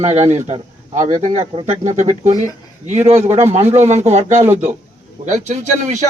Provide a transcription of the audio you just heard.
కానీ అంటారు. ఆ విధంగా కృతజ్ఞత పెట్టుకొని ఈ రోజు కూడా మనలో మనకు వర్గాలు వద్దు. ఒకవేళ చిన్న చిన్న విషయాలు.